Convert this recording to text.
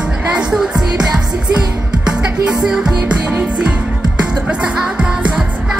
Когда я жду тебя в сети, какие ссылки перейти, чтобы просто оказаться там.